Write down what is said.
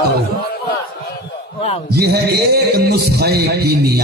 ये है एक नुस्खे कीमिया।